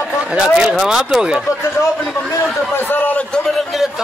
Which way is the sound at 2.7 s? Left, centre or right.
Left.